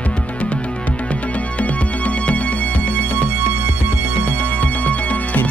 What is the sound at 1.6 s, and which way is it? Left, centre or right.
Music, left.